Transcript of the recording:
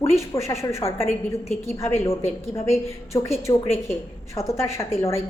Police প্রশাসন সরকারের বিরুদ্ধে কিভাবে লড়বেন, কিভাবে চোখে চোখ রেখে সততার সাথে লড়াই।